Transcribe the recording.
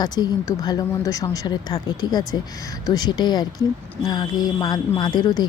কাছেই কিন্তু ভালো মন্দ সংসারে থাকে, ঠিক আছে? তো সেটাই আর কি। আগে মাদেরও।